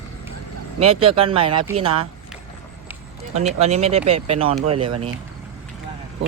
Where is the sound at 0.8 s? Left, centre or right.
Centre.